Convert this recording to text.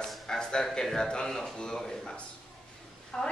Hasta que el ratón no pudo ver más. Ahora.